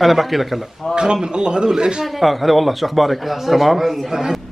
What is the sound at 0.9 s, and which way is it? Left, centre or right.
Speech, centre.